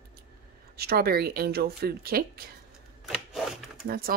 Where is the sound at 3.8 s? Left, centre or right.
Right.